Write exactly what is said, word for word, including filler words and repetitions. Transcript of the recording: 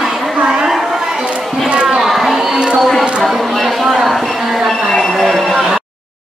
นะคะลงทะเบียนก่อนที่โต๊ะสีขาวตรงนี้แล้วก็รับสติ๊กเกอร์ด้านในเลยนะคะ